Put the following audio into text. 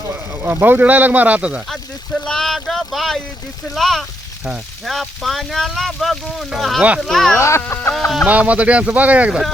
भाऊ, ते डायलॉग मारा आताचा. दिसला ग बाई दिसला, ह्या पाण्याला बघून हसला. मामाचा डॅन्स बघा एकदा.